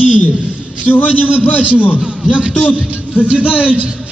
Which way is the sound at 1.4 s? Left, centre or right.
Left.